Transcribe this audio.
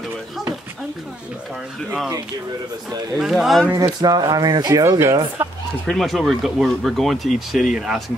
Hello, I'm Karen. Karen. Get rid of us. I mean, it's not. I mean, it's yoga. It's pretty much what we're going to each city and asking.